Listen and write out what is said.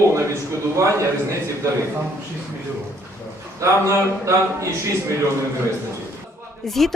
Повне відшкодування різниці в тарифі. Там 6 мільйонів. Там і 6 мільйонів не вистачить. Згідно